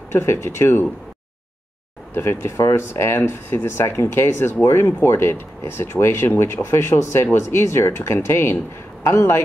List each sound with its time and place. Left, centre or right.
0.1 s speech: left
2.1 s speech: left